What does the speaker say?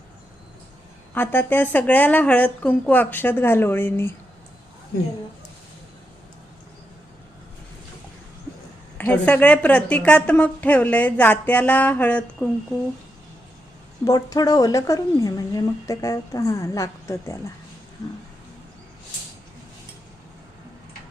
आता त्या सगळ्याला हळद कुंकू अक्षत घाल ओळीनी. हे सगळे प्रतिकात्मक ठेवले. जात्याला हळद कुंकू. बोट थोडं ओलं करून घे, म्हणजे मग ते काय होतं, हां लागतं त्याला. हां.